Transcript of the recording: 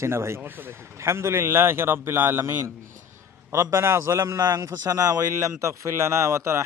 না ভাই। আলহামদুলিল্লাহি রাব্বিল আলামিন। রব্বানা যালামনা আনফুসানা ওয়া ইল্লাম তাগফির লানা ওয়া।